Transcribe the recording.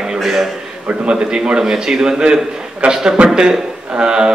எங்களுடைய ஒட்டுமொத்த டீமோட முயற்சி. இது வந்து கஷ்டப்பட்டு.